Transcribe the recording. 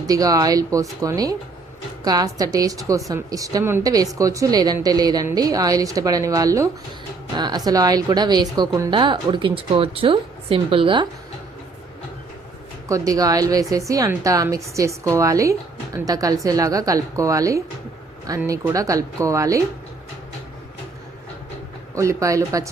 కొద్దిగా ఆయిల్ పోసుకొని కాస్త టేస్ట్ కోసం ఇష్టం ఉంటే వేసుకోవచ్చు, లేదంటే లేదండి. ఆయిల్ ఇష్టపడని వాళ్ళు అసలు ఆయిల్ కూడా వేసుకోకుండా ఉడికించుకోవచ్చు సింపుల్గా. కొద్దిగా ఆయిల్ వేసేసి అంతా మిక్స్ చేసుకోవాలి. అంతా కలిసేలాగా కలుపుకోవాలి. అన్నీ కూడా కలుపుకోవాలి. ఉల్లిపాయలు, పచ్చి.